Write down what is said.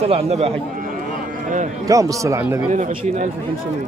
الصلاة على النبي يا حاج. كم بالصلاة على النبي؟ 22500.